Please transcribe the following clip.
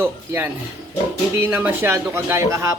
Yan. Hindi na masyado kagaya kahapon.